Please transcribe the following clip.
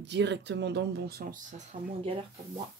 Directement dans le bon sens, ça sera moins galère pour moi.